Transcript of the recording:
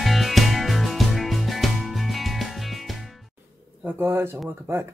Hello guys, and welcome back.